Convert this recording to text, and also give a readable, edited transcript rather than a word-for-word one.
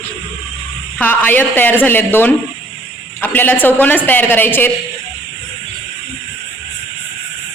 हा आयत तयार झाले दोन. आपल्याला चौकोनच तयार करायचे.